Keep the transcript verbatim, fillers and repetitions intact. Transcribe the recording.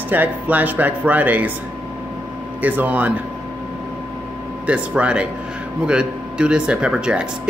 Hashtag Flashback Fridays is on this Friday. We're gonna do this at Pepper Jack's.